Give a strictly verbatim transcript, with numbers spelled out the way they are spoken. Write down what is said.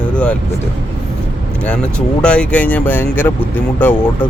ഒരു താല്പര്യം. കാരണം ചൂടായി കഴിഞ്ഞാൽ ഭയങ്കര ബുദ്ധിമുട്ടാണ് ഓട്ടോ.